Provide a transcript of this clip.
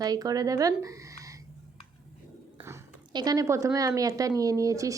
করে দেবেন। এখানে প্রথমে আমি একটা নিয়ে নিয়েছি।